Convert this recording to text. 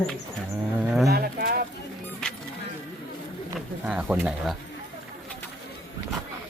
ห้าคนไหนวะ